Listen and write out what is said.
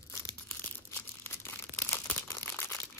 (no speech)